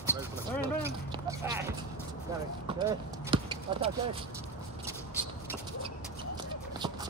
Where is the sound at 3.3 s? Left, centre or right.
Centre.